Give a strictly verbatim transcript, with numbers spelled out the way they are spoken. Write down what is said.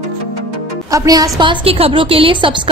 अपने आसपास की खबरों के लिए सब्सक्राइब।